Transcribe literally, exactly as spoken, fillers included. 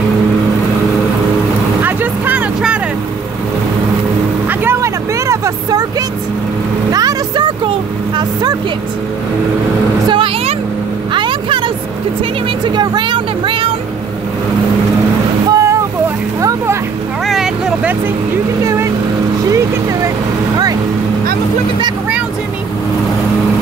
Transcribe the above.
I just kind of try to, I go in a bit of a circuit, not a circle, a circuit. So I am, I am kind of continuing to go round and round. Oh boy, oh boy. All right, little Betsy, you can do it. She can do it. All right, I'm gonna flip it back around to me.